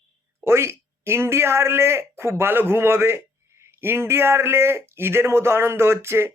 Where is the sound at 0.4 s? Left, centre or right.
Right.